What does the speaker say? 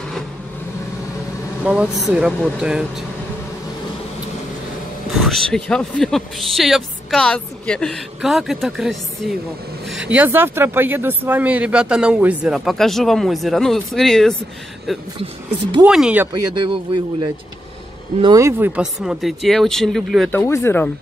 Молодцы, работают. Боже, я вообще в сказке. Как это красиво. Я завтра поеду с вами, ребята, на озеро. Покажу вам озеро. Ну, с Бонни я поеду его выгулять. Ну и вы посмотрите. Я очень люблю это озеро.